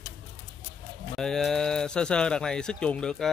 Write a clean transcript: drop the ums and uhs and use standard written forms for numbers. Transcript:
Rồi, sơ sơ đợt này sức chuồng được.